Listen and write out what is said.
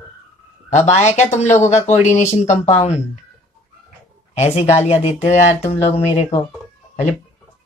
अब आया क्या तुम लोगों का कोऑर्डिनेशन कंपाउंड? ऐसी गालियां देते हो यार तुम लोग मेरे को। पहले।